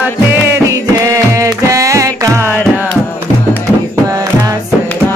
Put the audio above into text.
तेरी जय जयकारा।